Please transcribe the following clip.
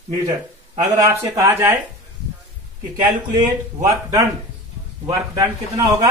Metre. अगर आपसे कहा जाए कि calculate work done, work done कितना होगा?